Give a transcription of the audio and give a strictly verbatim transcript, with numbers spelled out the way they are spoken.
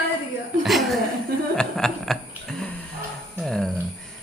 ആ.